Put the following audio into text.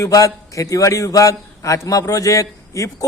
વિભાગ, ખેતીવાડી વિભાગ, આત્મા પ્રોજેક્ટ, ઇફકો.